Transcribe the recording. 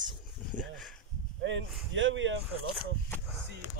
Yeah. And here we have a lot of sea.